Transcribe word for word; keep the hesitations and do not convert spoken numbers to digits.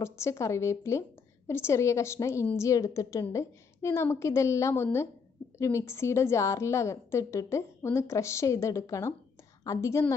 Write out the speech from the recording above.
കുറച്ച് കറിവേപ്പിലയും ഒരു ചെറിയ കഷ്ണം ഇഞ്ചി എടുത്തിട്ടുണ്ട്. ഇനി നമുക്കിതെല്ലാം ഒന്ന് ഒരു മിക്സിയുടെ ജാറിലകത്തിട്ടിട്ട് ഒന്ന് ക്രഷ് ചെയ്തെടുക്കണം. അധികം.